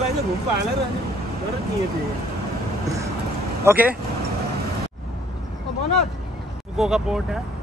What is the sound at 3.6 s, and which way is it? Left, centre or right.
Speech, centre.